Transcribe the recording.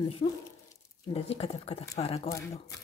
ትንሹ እንደዚህ ከተፍ ከተፍ አደርገዋለሁ።